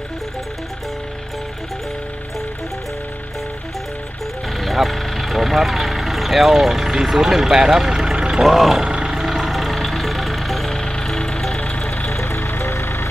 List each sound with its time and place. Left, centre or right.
4.6 s speech: centre
8.8 s music: centre
10.8 s music: centre
12.1 s music: left